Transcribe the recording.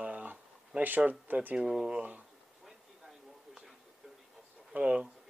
Make sure that you hello.